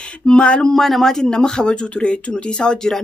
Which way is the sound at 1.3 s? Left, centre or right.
Centre.